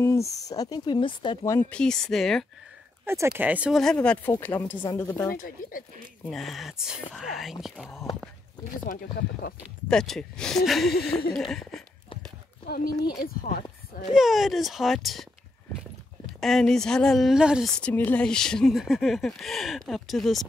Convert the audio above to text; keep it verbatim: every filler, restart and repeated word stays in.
I think we missed that one piece there. That's okay. So we'll have about four kilometers under the belt. Nah, it's fine. Yeah. You just want your cup of coffee. That too. I mean, he is hot, so. Yeah, it is hot. And he's had a lot of stimulation up to this.